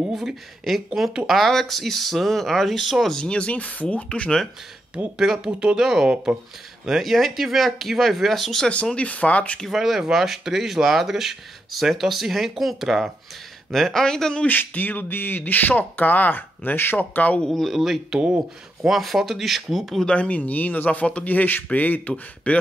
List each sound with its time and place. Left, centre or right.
0.1 s speech: centre
3.3 s speech: left
4.9 s speech: right
5.2 s speech: centre
8.9 s speech: left
9.7 s speech: centre
14.7 s speech: left
17.5 s speech: centre
18.1 s speech: centre
18.9 s speech: centre
20.1 s speech: left
22.1 s speech: left